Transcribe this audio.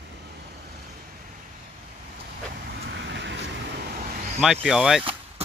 Might be alright.